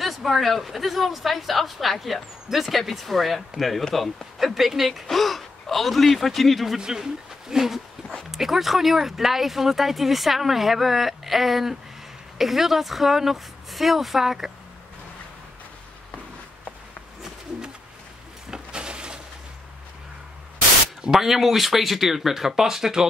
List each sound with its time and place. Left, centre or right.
0.0 s speech: centre
6.8 s speech: centre
18.5 s a sound: right
21.1 s speech: centre